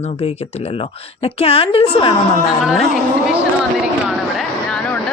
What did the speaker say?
ഉപയോഗിക്കത്തില്ലല്ലോ. പിന്നെ candles വേണമെന്നുണ്ടായിരുന്നു. Exhibition വന്നിരിക്കുവാണ് ഇവിടെ. ഞാനും ഉണ്ട്.